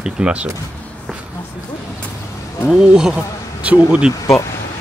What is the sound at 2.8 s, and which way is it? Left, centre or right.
Speech, centre.